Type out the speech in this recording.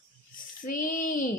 Sí.